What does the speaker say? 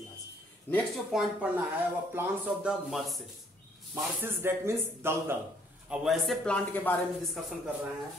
Next जो point पढ़ना है वह plants of the marshes. Marshes that means दलदल। अब वैसे प्लांट के बारे में डिस्कशन कर रहे हैं।